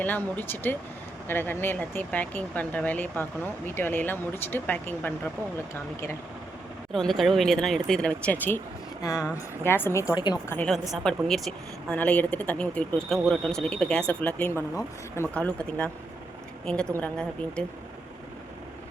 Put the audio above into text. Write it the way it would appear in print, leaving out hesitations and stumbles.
எல்லாம் முடிச்சுட்டு கடகடன்னு எல்லாத்தையும் பேக்கிங் பண்ணுற வேலையை பார்க்கணும். வீட்டு வேலையெல்லாம் முடிச்சுட்டு பேக்கிங் பண்ணுறப்போ உங்களுக்கு காமிக்கிறேன். அப்புறம் வந்து கழுவ வேண்டியதெல்லாம் எடுத்து இதில் வச்சாச்சு. கேஸுமே துடைக்கணும். காலையில் வந்து சாப்பாடு பொங்கிருச்சு, அதனால் எடுத்துகிட்டு தண்ணி ஊற்றி விட்டு இருக்கேன் ஊறட்டும்னு சொல்லிட்டு. இப்போ கேஸை ஃபுல்லாக க்ளீன் பண்ணணும். நம்ம காலு பார்த்தீங்களா எங்கே தூங்குறாங்க அப்படின்ட்டு.